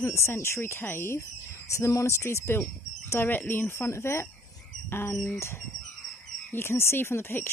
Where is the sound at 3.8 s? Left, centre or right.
Left.